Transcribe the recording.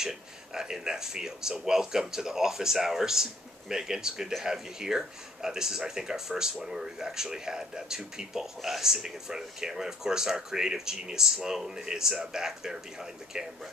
In that field. So welcome to the office hours, Megan. It's good to have you here. This is, I think, our first one where we've actually had two people sitting in front of the camera. And of course, our creative genius, Sloan, is back there behind the camera.